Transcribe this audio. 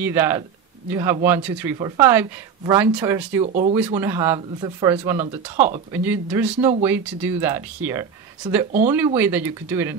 That you have 1, 2, 3, 4, 5 ranked charts, you always want to have the first one on the top, and there's no way to do that here. So the only way that you could do it, and